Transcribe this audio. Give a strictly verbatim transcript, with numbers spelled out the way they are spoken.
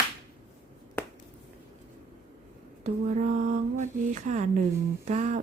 ตัวรองงวดนี้ค่ะหนึ่งเก้า